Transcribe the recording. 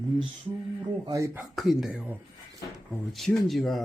문수로 아이파크인데요. 지은 지가